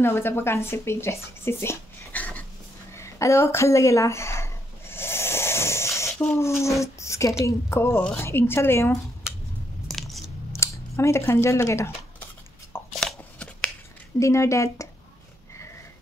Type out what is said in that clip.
ꯎꯅꯕ ꯆꯠꯄ ꯀꯥꯟꯗ ꯁꯦꯠꯄꯒꯤ ꯗ꯭ꯔꯦꯁ ꯁꯤꯁꯦ꯫ ꯑꯗꯣ ꯈꯜꯂꯒꯦ ꯂꯥ꯫ Oh, it's getting cold. ꯏꯪꯁꯜꯂꯦ ꯌꯦꯡꯉꯣ꯫ ꯑꯃ ꯍꯦꯛꯇ ꯈꯟꯖꯜꯂꯒꯦꯗ꯫ Dinner date.